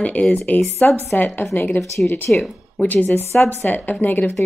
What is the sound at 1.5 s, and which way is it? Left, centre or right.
Speech, left.